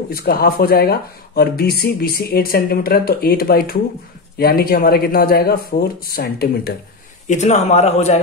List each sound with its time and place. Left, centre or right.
0.1 s a man's voice: left